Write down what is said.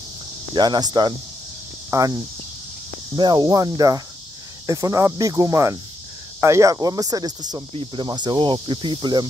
You understand? And may I wonder if you're not a big woman. And yeah, when I say this to some people, they must say, oh, the people them.